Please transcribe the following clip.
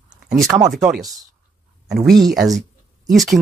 And he's come out victorious. And we as his king.